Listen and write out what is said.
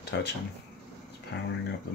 Touching. It's powering up the